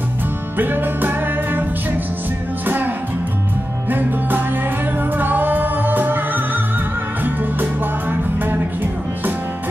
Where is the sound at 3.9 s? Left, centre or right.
Right.